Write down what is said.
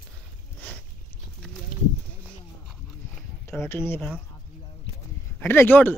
थोड़ा नहीं बना। हट रे क्यों?